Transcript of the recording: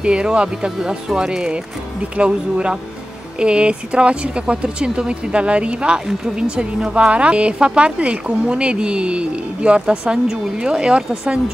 Abitato da suore di clausura e si trova a circa 400 metri dalla riva in provincia di Novara e fa parte del comune di Orta San Giulio, e Orta San